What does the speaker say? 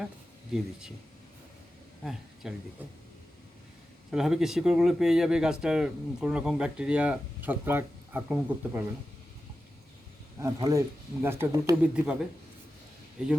দিয়ে দিচ্ছি, হ্যাঁ, চারিদিকে। তাহলে হবে কি, শিকড়গুলো পেয়ে যাবে, গাছটার কোনো রকম ব্যাকটেরিয়া ছত্রাক আক্রমণ করতে পারবে না, হ্যাঁ, ফলে গাছটা দ্রুত বৃদ্ধি পাবে। এই জন্য।